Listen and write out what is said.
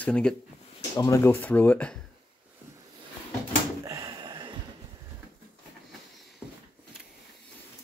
I'm gonna go through it.